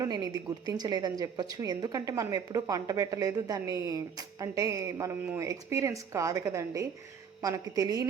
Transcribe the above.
నేను ఇది గుర్తించలేదని చెప్పొచ్చు. ఎందుకంటే మనం ఎప్పుడూ పంట పెట్టలేదు దాన్ని, అంటే మనము ఎక్స్పీరియన్స్ కాదు కదండి, మనకి తెలియని.